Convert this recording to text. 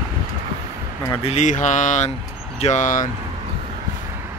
Mga bilihan, dyan.